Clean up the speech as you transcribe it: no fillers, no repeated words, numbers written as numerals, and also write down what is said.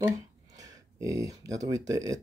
Y ya tuviste.